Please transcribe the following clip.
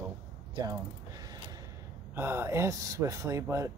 Down as swiftly, but